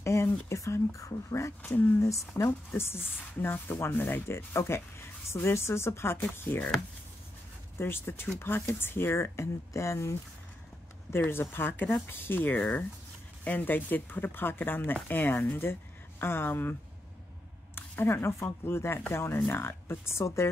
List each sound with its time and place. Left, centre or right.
0.0 s a woman's voice: left
7.7 s a woman's voice: left
17.7 s a woman's voice: left